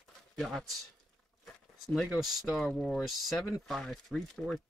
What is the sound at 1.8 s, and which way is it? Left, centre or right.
Speech, centre.